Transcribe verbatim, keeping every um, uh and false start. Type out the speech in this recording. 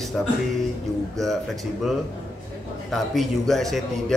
Tapi juga fleksibel, tapi juga saya tidak.